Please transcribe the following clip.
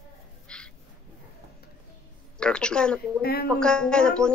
Как чувство? Пока я на